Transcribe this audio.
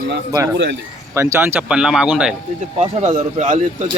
मागू राहिले. 55-56ला मागून राहिले. त्याचे 65,000 रुपये आले तर.